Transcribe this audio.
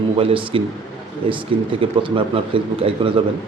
মোবাইলের স্ক্রিন, এই স্ক্রিন থেকে প্রথমে আপনার ফেসবুক আইকনে যাবেন।